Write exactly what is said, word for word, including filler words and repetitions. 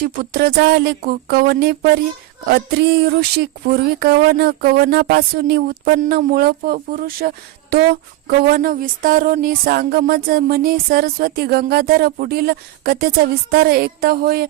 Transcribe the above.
पुत्र झाले कवनेपरी अत्री ऋषी. पूर्वी कवन कवनापासुनी उत्पन्न मूळपुरुष तो कवन विस्तारोनी सांग मज म्हणे सरस्वती. गंगाधर. पुढील कथेचा विस्तार ऐकता होय.